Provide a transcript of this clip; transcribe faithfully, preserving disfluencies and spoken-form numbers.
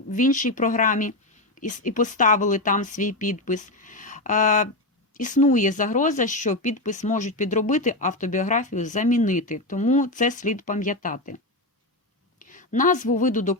В іншій програмі і поставили там свій підпис. Існує загроза, що підпис можуть підробити, автобіографію замінити, тому це слід пам'ятати. Назву виду.